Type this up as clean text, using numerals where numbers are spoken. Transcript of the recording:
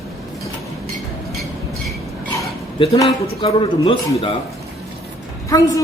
베트남 고춧가루를 좀 넣었습니다. 탕수.